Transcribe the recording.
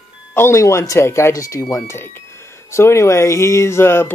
Only one take. I just do one take. So anyway, he's a